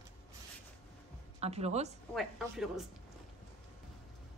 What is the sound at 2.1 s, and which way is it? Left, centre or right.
Speech, centre.